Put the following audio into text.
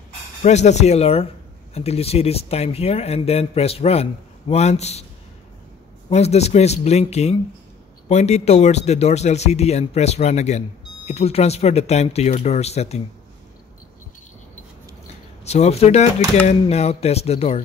Press the CLR until you see this time here and then press run. Once the screen is blinking, point it towards the door's LCD and press run again. It will transfer the time to your door setting. So after that, we can now test the door.